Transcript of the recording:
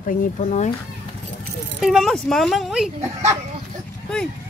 Pangipon oy. Ay, mama, si mamang, uy. Uy.